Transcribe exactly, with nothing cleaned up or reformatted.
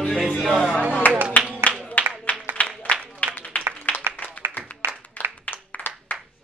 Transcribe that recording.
Praise the Lord.